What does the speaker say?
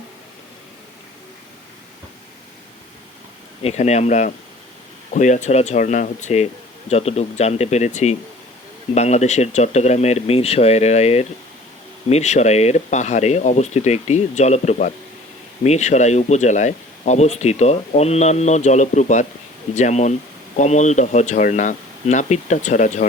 এখানে আমরা খৈয়াছড়া ঝর্ণা হচ্ছে যতটুকু জানতে পেরেছি বাংলাদেশের চট্টগ্রামের মিরসরাইয়ের পাহাড়ে অবস্থিত একটি জলপ্রপাত। মিরসরাই উপজেলায় অবস্থিত অন্যান্য জলপ্রপাত যেমন কমলদহ ঝর্ণা, নাপিত্তাছড়া ঝর্ণা।